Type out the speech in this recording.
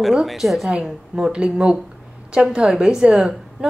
Ước trở thành một linh mục. Trong thời bấy giờ,